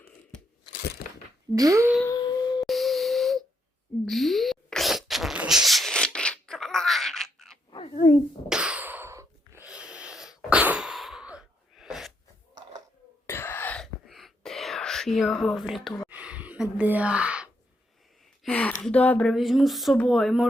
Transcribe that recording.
Теж його врятував. Да. Добре, візьму з собою.